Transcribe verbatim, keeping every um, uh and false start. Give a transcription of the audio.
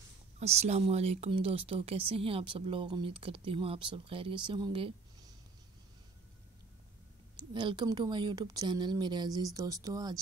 अस्सलाम वालेकुम दोस्तों, कैसे हैं आप सब लोग? उम्मीद करती हूँ आप सब खैरियत से होंगे। Welcome to my YouTube channel। मेरे अजीज़ दोस्तों, आज।